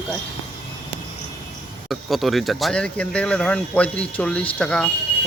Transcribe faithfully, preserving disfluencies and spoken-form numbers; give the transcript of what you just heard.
কত রেট যাচ্ছে? বাজারে কিনতে গেলে ধরেন পঁয়ত্রিশ চল্লিশ টাকা।